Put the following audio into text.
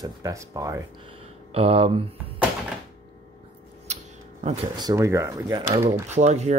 At Best Buy. Okay, so we got our little plug here.